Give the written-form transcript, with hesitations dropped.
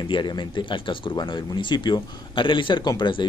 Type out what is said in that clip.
Diariamente al casco urbano del municipio a realizar compras de.